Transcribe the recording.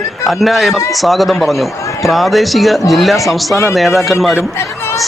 അന്ന M സ്വാഗതം പറഞ്ഞു. പ്രാദേശിക, ജില്ലാ, സംസ്ഥാന നേതാക്കന്മാരും.